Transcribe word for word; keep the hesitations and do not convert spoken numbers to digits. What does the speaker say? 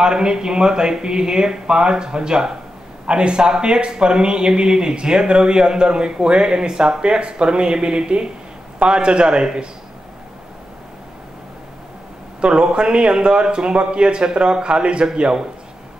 આરની કિંમત આપી છે પાંચ હજાર. આની સાપેક્ષ પરમિએબિલિટી, જે દ્રવ્ય અંદર મૂક્યું છે એની સાપેક્ષ પરમિએબિલિટી પાંચ હજાર આપીશ. તો લોખંડની અંદર ચુંબકીય ક્ષેત્ર ખાલી જગ્યા હોય.